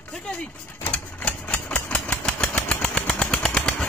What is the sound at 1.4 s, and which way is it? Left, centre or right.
Typewriter, left.